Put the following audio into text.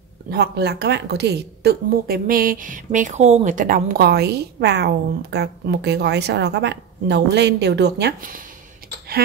Hoặc là các bạn có thể tự mua cái me khô người ta đóng gói vào một cái gói, sau đó các bạn nấu lên đều được nhé.